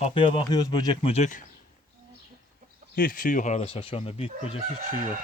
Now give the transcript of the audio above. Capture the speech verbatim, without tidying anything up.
Kapıya bakıyoruz, böcek möcek. Hiçbir şey yok arkadaşlar şu anda. Bit böcek hiçbir şey yok.